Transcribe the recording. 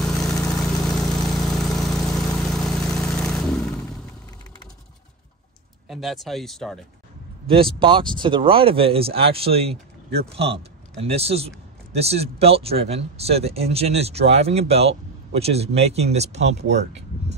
And that's how you start it. This box to the right of it is actually your pump. And this is belt driven, so the engine is driving a belt, which is making this pump work.